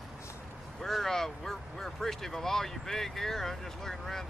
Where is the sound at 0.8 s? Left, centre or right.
Centre.